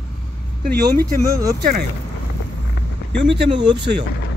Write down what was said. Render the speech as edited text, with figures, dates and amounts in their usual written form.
근데 요 밑에 뭐 없잖아요. 요 밑에 뭐 없어요.